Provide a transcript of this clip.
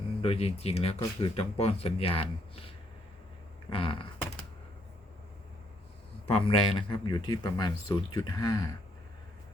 โดยจริงๆแล้วก็คือต้องป้อนสัญญาณ ความแรงนะครับอยู่ที่ประมาณ 0.5